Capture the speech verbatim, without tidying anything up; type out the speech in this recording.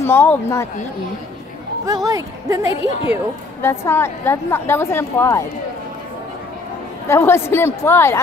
Mauled, not eaten. But, like, then they'd eat you. That's not, that's not, that wasn't implied. That wasn't implied.